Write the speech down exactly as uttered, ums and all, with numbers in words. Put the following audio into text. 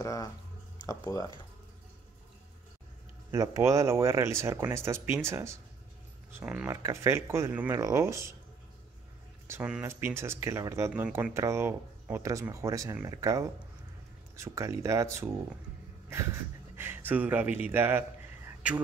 A podarlo. La poda la voy a realizar con estas pinzas. Son marca Felco del número dos. Son unas pinzas que la verdad no he encontrado otras mejores en el mercado. Su calidad, su, su durabilidad. Chulo.